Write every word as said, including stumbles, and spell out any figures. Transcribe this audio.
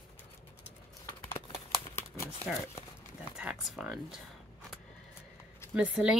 I'm gonna start that tax fund. Miscellaneous.